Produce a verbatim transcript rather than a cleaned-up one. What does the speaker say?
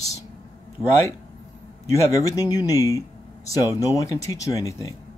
Right? You have everything you need, so no one can teach you anything.